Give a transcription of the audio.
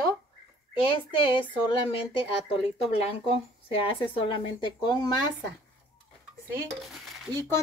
Este es solamente atolito blanco, se hace solamente con masa, ¿sí? Y con